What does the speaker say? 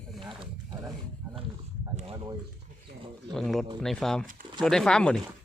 เบิ่งรถในฟาร์ม รถในฟาร์มบ่นี่